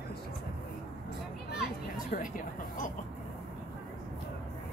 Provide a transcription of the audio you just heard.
He's just like, his pants are right here. Oh.